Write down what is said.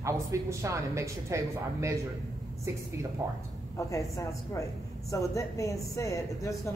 I will speak with Sean and make sure tables are measured 6 feet apart. Okay, sounds great. So with that being said, if there's going